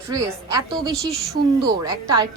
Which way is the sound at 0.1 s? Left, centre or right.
Centre.